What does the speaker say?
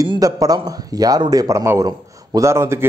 இந்த படம் யாருடைய படமாக வரும்? உதாரணத்துக்கு